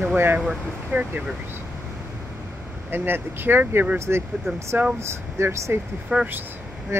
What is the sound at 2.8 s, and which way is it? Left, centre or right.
Speech, right.